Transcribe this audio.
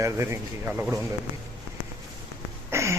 బయలుదేరికి అలా కూడా ఉండదు.